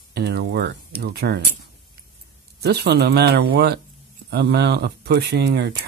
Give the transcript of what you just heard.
And it'll work. It'll turn it. This one, no matter what amount of pushing or